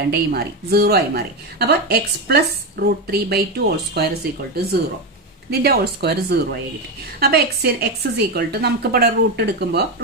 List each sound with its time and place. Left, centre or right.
0.0 s a woman's voice: right
5.5 s a woman's voice: right